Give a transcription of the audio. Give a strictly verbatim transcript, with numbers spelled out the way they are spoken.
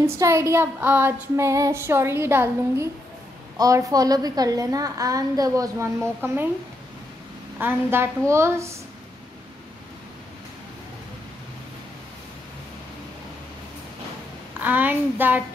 Insta I D अब आज मैं श्योरली डाल दूँगी और फॉलो भी कर लेना। And there was one more comment and that was and that.